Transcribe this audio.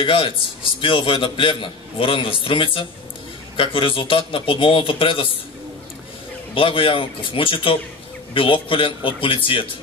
Бегалец спиел во една плевна во родната Струмица, како резултат на подмолното предавство. Благој Јанков Мучето бил опколен од полицијата.